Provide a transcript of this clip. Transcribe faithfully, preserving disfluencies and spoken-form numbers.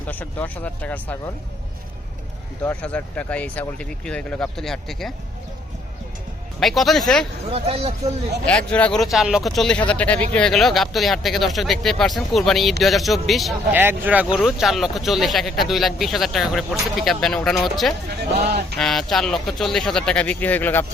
দর্শক, দশ হাজার টাকার ছাগল, দশ হাজার টাকা এই ছাগলটি বিক্রি হয়ে গেল গাবতলী হাট থেকে। ভাই, কত নিছে? এক জোড়া গরু চার লক্ষ চল্লিশ হাজার টাকা বিক্রি হয়ে গেল গাবতলী হাট থেকে। দর্শক দেখতেই পারছেন, কুরবানি ঈদ দুই হাজার চব্বিশ, এক জোড়া গরু চার লক্ষ চল্লিশ, এক একটা দুই লাখ বিশ হাজার টাকা করে পড়ছে। পিক আপ ভ্যানে ওঠানো হচ্ছে। চার লক্ষ চল্লিশ হাজার টাকা বিক্রি হয়ে গেল গাবতলী।